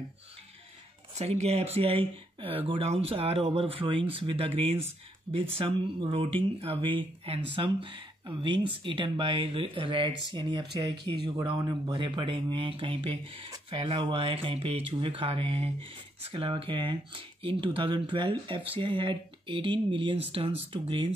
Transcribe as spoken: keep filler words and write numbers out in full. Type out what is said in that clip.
Second क्या है, F C I godowns are overflowing with the grains with some rotting away and some being eaten by rats. यानी F C I की जो godown है भरे पड़े हुए हैं, कहीं पे फैला हुआ है, कहीं पे चूहे खा रहे हैं। इसके अलावा क्या है, in two thousand twelve F C I had eighteen million tons to grains.